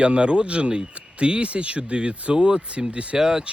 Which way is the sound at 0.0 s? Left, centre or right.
Right.